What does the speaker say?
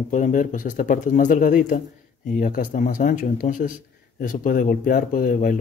Pueden ver, pues esta parte es más delgadita y acá está más ancho, entonces eso puede golpear, puede